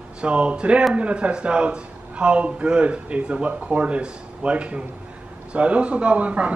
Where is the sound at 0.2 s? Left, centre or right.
Right.